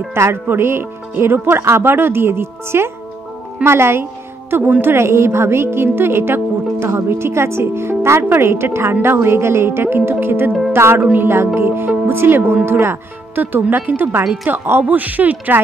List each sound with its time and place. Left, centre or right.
0.1 s a woman's voice: right
11.0 s speech: centre
11.2 s a woman's voice: right